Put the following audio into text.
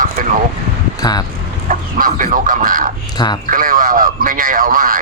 เป็นหก ครับ มักเป็นหกกับห้า ครับ ก็เลยว่าแม่ใหญ่เอามาให